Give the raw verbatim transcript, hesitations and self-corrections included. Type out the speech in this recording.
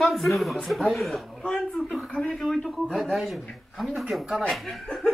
パンツ脱ぐとかそれ大丈夫だから。パンツとか髪の毛置いとこうか。だ大丈夫ね。髪の毛置かないよね。